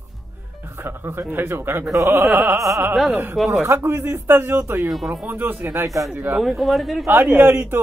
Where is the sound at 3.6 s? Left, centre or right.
Right.